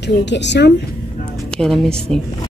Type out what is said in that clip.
Can we get some? Okay, let me see.